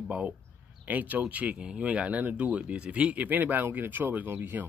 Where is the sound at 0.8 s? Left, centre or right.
Right.